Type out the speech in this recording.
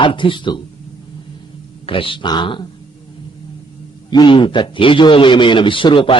ప్రార్థిస్తూ, కృష్ణ, ఇంత తేజోమయమైన విశ్వరూపాన్ని.